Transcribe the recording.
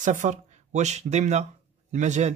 0 واش ضمن المجال؟